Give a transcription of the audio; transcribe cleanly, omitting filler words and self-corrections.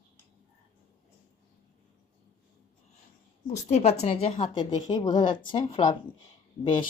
বুঝতেই পারছেন যে হাতে দেখেই বোঝা যাচ্ছে ফ্লাফ বেশ।